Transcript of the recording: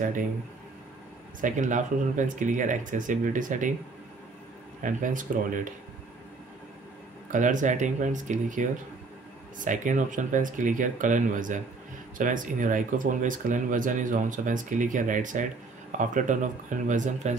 Setting. Second last option friends, click here accessibility setting and friends scroll it. Color setting friends, click here. Second option friends, click here color inversion. So friends, in your iQOO phone guys, color inversion is on. So friends, click here right side. After turn off color inversion friends,